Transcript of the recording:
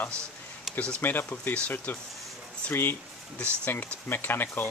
Because it's made up of these sort of three distinct mechanical